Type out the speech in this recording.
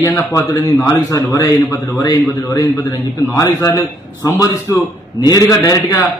అయ్యన్న పాత్రుడిని 4 సార్లు ఒరే అయ్యన్న పాత్రుడు, ఒరే అయ్యన్న పాత్రుడు, ఒరే అయ్యన్న పాత్రుడు అని చెప్పి 4 సార్లు సంబోధిస్తూ నేరుగా డైరెక్ట్ గా.